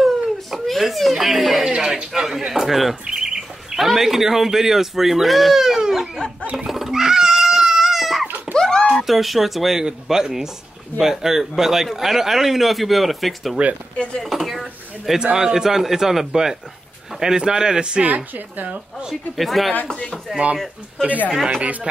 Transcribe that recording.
This is video. You got to, oh yeah. I know. I'm making your home videos for you, Marina. Throw shorts away with buttons, but I don't even know if you'll be able to fix the rip. Is it here? In the It's on the butt, and it's not at a seam. Patch it though. Oh, She could put It's not. Mom, Zigzag it. Put a patch on the